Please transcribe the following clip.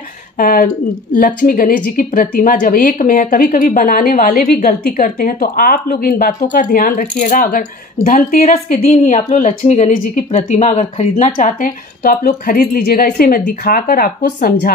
लक्ष्मी गणेश जी की प्रतिमा जब एक में है, कभी कभी बनाने वाले भी गलती करते हैं, तो आप लोग इन बातों का ध्यान रखिएगा। अगर धनतेरस के दिन ही आप लोग लक्ष्मी गणेश जी की प्रतिमा अगर खरीदना चाहते हैं तो आप लोग खरीद लीजिएगा। इसे मैं दिखाकर आपको समझा।